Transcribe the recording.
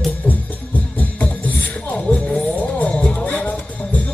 โอ้โห เอาละครับ